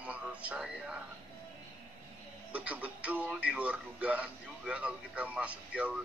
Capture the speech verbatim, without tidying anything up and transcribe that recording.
Menurut saya betul-betul di luar dugaan juga kalau kita masuk jauh.